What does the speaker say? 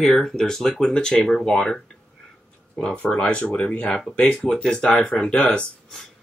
Here, there's liquid in the chamber, water, fertilizer, whatever you have. But basically what this diaphragm does